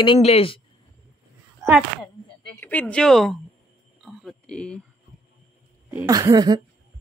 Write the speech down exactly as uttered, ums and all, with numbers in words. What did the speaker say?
In English. At Video. Pati.